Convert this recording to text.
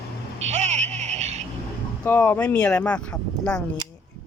ก็ไม่มีอะไรมากครับร่างนี้